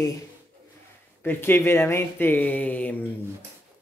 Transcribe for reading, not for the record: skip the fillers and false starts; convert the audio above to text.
Perché veramente.